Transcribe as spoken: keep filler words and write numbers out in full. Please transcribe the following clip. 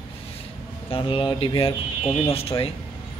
কারণ হলো ডিভিআর খুব কমই নষ্ট হয়।